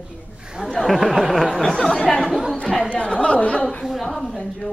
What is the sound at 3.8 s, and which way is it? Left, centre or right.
Speech, centre.